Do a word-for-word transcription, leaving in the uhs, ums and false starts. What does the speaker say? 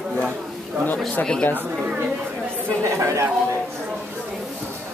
Yeah. Nope, second best.